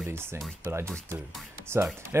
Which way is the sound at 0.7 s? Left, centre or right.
Right.